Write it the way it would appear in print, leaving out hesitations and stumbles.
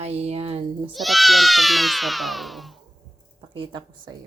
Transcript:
Ayan, masarap yan pag may sabaw. Pakita ko sa'yo.